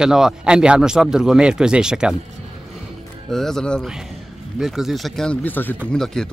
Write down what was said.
A NB3-as labdarúgó mérkőzéseken? Ezen a mérkőzéseken biztosítunk mind a két.